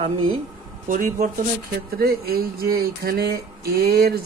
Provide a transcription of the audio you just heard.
আমি পরিবর্তনের ক্ষেত্রে এই যে এখানে এর।